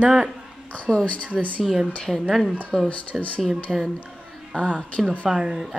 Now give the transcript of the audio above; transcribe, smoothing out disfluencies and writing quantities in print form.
Not close to the CM10, not even close to the CM10 Kindle Fire.